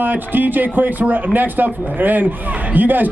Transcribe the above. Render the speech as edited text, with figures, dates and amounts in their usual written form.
Much. DJ Quikz next up, and you guys.